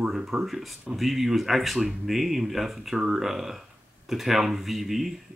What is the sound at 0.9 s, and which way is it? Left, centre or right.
Speech, centre.